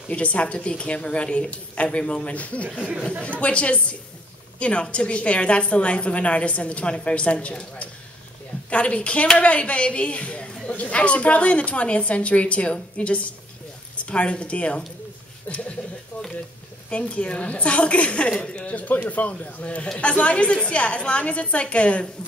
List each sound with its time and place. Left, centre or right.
0.1 s a woman's voice: left
15.4 s a sound: left
16.9 s a woman's voice: left